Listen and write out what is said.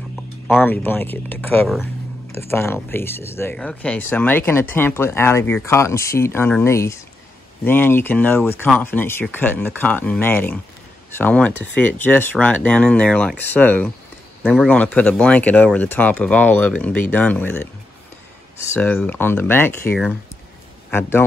army blanket to cover the final pieces there. Okay, so making a template out of your cotton sheet underneath, then you can know with confidence you're cutting the cotton matting. So I want it to fit just right down in there like so. Then we're going to put a blanket over the top of all of it and be done with it. So on the back here, I don't